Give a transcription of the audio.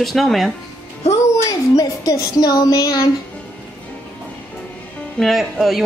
Snowman. Who is Mr. Snowman? You